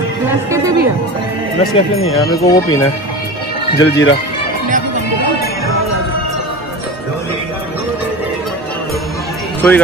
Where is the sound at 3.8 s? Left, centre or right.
Left.